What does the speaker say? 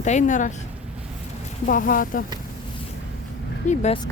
Контейнерах багато. І без.